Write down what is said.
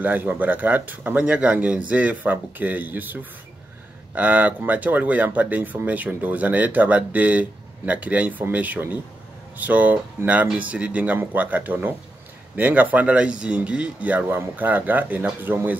Warahmatullahi wabarakatu. Amannya gange nze Fabuke Yusuf. Ku makya waliwo yampadde information, ndowooza naye tabadde nakirya information, so namisleadingamu kwa katono, naye nga fundraising ya lwa mukaaga, ennaku z'omwezi.